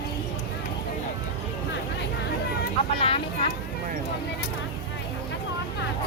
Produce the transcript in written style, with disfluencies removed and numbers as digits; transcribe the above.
เอาปลาร้าไหมครับ ไม่ครับ กระชอนค่ะ